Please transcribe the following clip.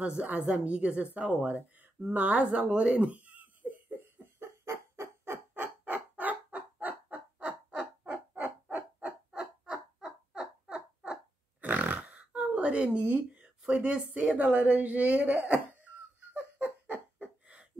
As amigas essa hora. Mas a Loreni... A Loreni foi descer da laranjeira.